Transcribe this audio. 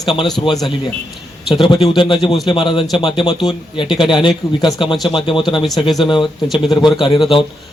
कामांना सुरुवात झालेली आहे. छत्रपती उदयनराजे भोसले महाराजांच्या माध्यमातून या ठिकाणी अनेक विकास कामांच्या माध्यमातून आम्ही सगळेजण त्यांच्या मित्रबरोबर कार्यरत आहोत.